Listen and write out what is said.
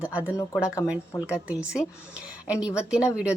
ಅದನ್ನು ಕೂಡ ಕಮೆಂಟ್ ಮೂಲಕ ತಿಳಿಸಿ. ಆ್ಯಂಡ್ ಇವತ್ತಿನ ವಿಡಿಯೋ.